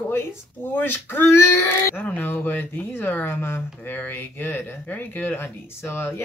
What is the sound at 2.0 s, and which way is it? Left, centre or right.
Speech, left.